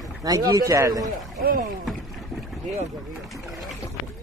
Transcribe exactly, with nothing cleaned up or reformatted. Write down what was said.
نه گیر کرده.